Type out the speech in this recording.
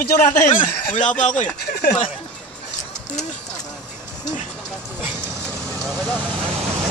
Picture natin. Wala pa ako eh.